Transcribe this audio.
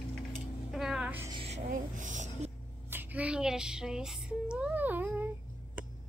Now I'll show you. And I'm gonna show you some more.